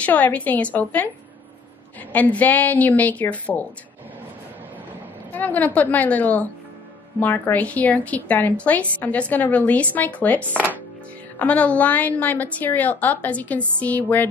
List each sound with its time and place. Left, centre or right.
0.0 s a woman's voice: centre
2.1 s a woman's voice: centre
5.3 s a woman's voice: centre